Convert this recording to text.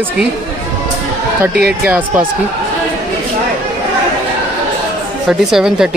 इसकी 38 के आसपास की, 37 30।